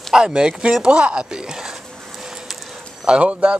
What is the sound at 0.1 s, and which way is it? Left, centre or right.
Speech, centre.